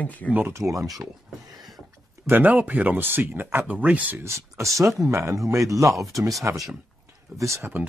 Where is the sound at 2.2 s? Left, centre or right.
Right.